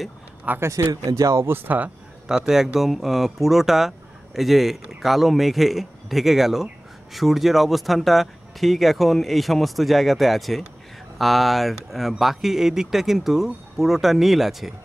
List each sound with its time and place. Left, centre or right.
0.6 s speech: right
1.5 s speech: right
2.2 s speech: centre